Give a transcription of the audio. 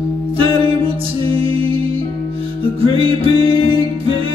That it will take a great big